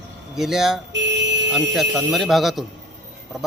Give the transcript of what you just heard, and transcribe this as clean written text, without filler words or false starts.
गेल्या आमच्या चांदमारी भागातून प्रभाग.